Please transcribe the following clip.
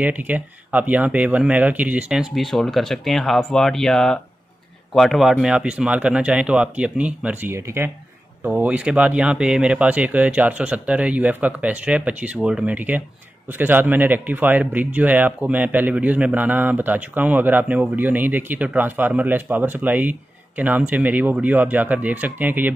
है, ठीक है। आप यहाँ पे 1 मेगा की रेजिस्टेंस भी सोल्ड कर सकते हैं, हाफ वाट या क्वार्टर वाट में आप इस्तेमाल करना चाहें तो आपकी अपनी मर्ज़ी है, ठीक है। तो इसके बाद यहाँ पे मेरे पास एक 470 UF का कैपेसिटर है 25 वोल्ट में, ठीक है। उसके साथ मैंने रेक्टिफायर ब्रिज जो है आपको मैं पहले वीडियोस में बनाना बता चुका हूँ। अगर आपने वो वीडियो नहीं देखी तो transformer less power supply के नाम से मेरी वो वीडियो आप जाकर देख सकते हैं कि ये।